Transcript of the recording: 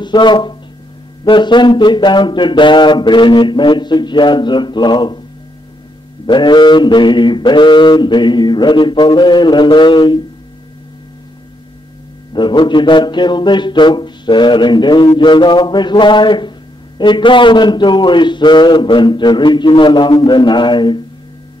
Soft. They sent it down to Derby and it made 6 yards of cloth. Bailie, Bailie, ready for lay, lay, lay. The butcher that killed this tup, sir, in danger of his life, he called unto his servant to reach him along the knife.